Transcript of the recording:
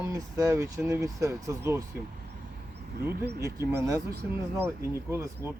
Місцевий чи не місцевий. Це зовсім люди, які мене зовсім не знали і ніколи з хлопцями.